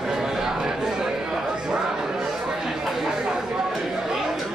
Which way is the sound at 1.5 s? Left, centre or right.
Right.